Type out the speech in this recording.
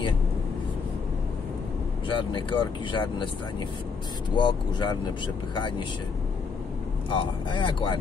Żadne korki, żadne stanie w tłoku, żadne przepychanie się. O, a jak ładnie.